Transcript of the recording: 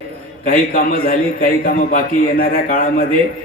काही कामं झाली, काही कामं बाकी. येणाऱ्या काळामध्ये.